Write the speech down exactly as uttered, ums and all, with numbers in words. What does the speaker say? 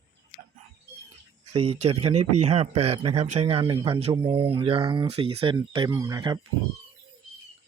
สี่เจ็ดคันนี้ปี ห้าแปด นะครับ ใช้งาน หนึ่งพัน ชั่วโมง ยาง สี่ เส้นเต็มนะครับ